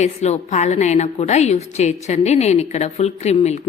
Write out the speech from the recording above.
లో పాలనైనా కూడా యూస్ చేయొచ్చండి. నేను ఇక్కడ full cream milk.